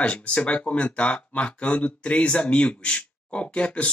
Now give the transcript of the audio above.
Você vai comentar marcando 3 amigos. Qualquer pessoa.